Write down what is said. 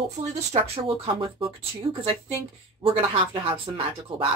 Hopefully the structure will come with book 2, because I think we're going to have to have some magical